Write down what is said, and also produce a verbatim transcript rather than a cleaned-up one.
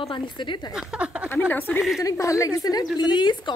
আনিছে দেই তাই। আমি নাচনী দুজনীক ভাল লাগিছেনে? প্লিজ।